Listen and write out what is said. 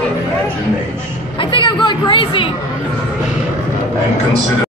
Imagination. I think I'm going crazy. And consider.